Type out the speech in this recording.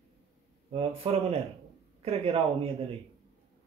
Fără mâner. Cred că era 1000 de lei.